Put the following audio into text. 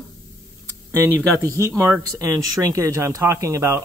And you've got the heat marks and shrinkage I'm talking about.